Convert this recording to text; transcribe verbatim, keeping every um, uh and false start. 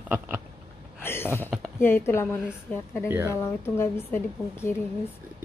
Ya itulah manusia, kadang Ya. galau itu nggak bisa dipungkiri, Gus.